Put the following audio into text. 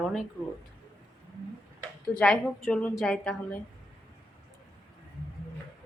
অনেক রোদ। তো যাই হোক, চলুন যাই তাহলে।